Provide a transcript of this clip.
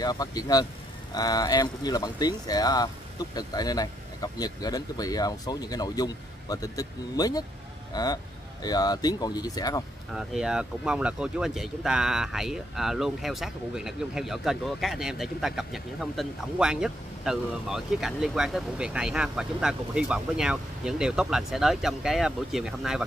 Phát triển hơn. Em cũng như là bạn Tiến sẽ túc trực tại nơi này cập nhật gửi đến quý vị một số những cái nội dung và tin tức mới nhất. Thì Tiến còn gì chia sẻ không? Thì cũng mong là cô chú anh chị chúng ta hãy luôn theo sát cái vụ việc này, cũng theo dõi kênh của các anh em để chúng ta cập nhật những thông tin tổng quan nhất từ mọi khía cạnh liên quan tới vụ việc này ha. Và chúng ta cùng hy vọng với nhau những điều tốt lành sẽ tới trong cái buổi chiều ngày hôm nay. Và